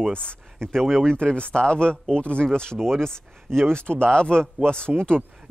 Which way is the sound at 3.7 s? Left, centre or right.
Left.